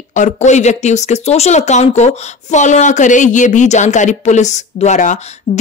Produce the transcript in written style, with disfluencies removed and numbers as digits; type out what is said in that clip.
और कोई व्यक्ति उसके सोशल अकाउंट को फॉलो ना करे, ये भी जानकारी पुलिस द्वारा।